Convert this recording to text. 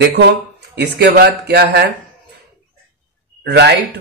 देखो इसके बाद क्या है, राइट।